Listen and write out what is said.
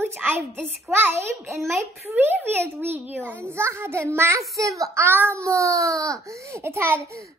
Which I've described in my previous video. Dinosaur had a massive armor. It had